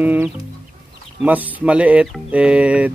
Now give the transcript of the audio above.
Mas maliit, eh.